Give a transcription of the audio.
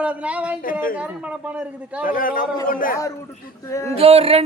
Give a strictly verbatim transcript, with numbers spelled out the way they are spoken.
நான் வாங்கிக்கிறேன். அரண்மனை பணம் இருக்குது. யார் வீட்டு துட்டு? இங்க ஒரு ரெண்டு.